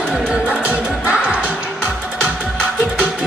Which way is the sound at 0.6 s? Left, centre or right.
Right.